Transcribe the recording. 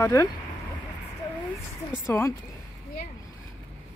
Pardon? Restaurant? Yeah.